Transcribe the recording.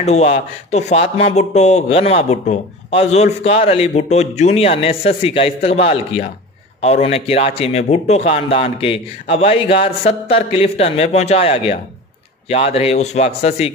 हुआ तो फातिमा भुट्टो, गनवा भुट्टो और ज़ुल्फ़िकार अली भुट्टो जूनियर ने सस्सी का इस्तकबाल किया और उन्हें कराची में भुट्टो ख़ानदान के आबाई घर 70 क्लिफ्टन में पहुंचाया गया। याद रहे उस वक्त ससी।